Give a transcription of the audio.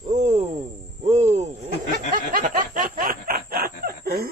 Oh.